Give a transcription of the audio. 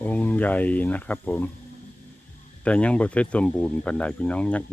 องค์ใหญ่นะครับผม แต่ยังบ่เสร็จสมบูรณ์ปานใดพี่น้องยัง